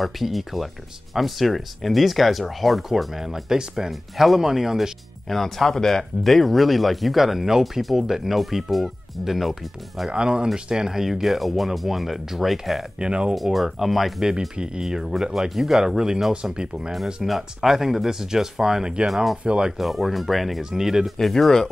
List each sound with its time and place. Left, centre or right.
0.0 s speech: centre
5.3 s speech: centre
10.1 s speech: centre
13.0 s speech: centre
13.3 s speech: centre
19.4 s speech: right
19.8 s speech: centre
21.3 s speech: centre